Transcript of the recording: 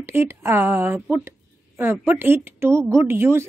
Put it to good use.